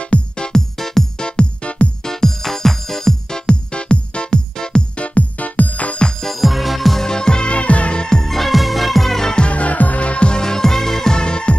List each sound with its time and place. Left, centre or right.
0.0 s music: left
0.7 s music: centre
1.2 s music: left
2.0 s music: centre; by 4.4 s left
4.9 s music: left
6.2 s music: centre
7.0 s music: left
7.5 s music: left
8.0 s music: left
8.3 s music: centre
9.4 s music: left
10.0 s music: left
10.4 s music: centre
11.1 s music: left